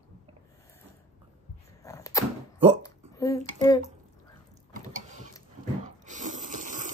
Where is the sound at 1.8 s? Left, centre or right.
Centre.